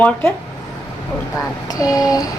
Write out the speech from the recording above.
Marker.